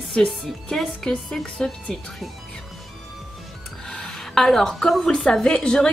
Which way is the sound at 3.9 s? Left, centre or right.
Centre.